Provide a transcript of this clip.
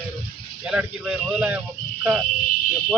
ఎలాంటి 20 రోజుల ఒక్క.